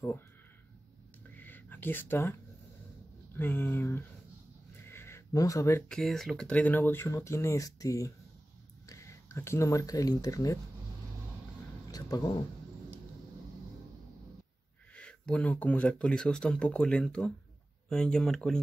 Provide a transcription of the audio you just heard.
Oh. Aquí está. Vamos a ver qué es lo que trae de nuevo. De hecho no tiene este... Aquí no marca el internet. Se apagó. Bueno, como se actualizó está un poco lento. Ya marcó el